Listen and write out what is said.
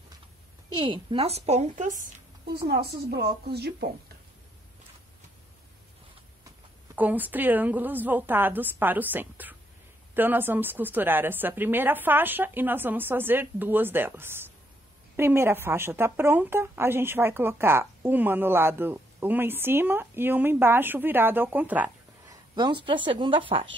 E nas pontas, os nossos blocos de ponta, com os triângulos voltados para o centro. Então, nós vamos costurar essa primeira faixa e nós vamos fazer duas delas. Primeira faixa tá pronta, a gente vai colocar uma no lado, uma em cima e uma embaixo virada ao contrário. Vamos para a segunda faixa.